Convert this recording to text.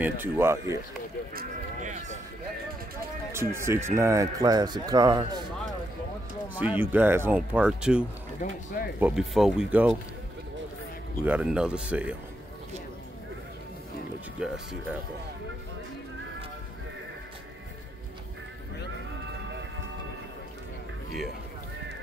Into out here. 269 classic cars. See you guys on part two. But before we go, we got another sale. Let me let you guys see that one. Yeah.